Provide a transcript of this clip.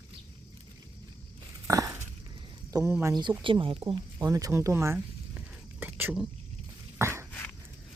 너무 많이 섞지 말고 어느 정도만 대충.